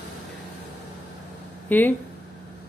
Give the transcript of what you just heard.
E.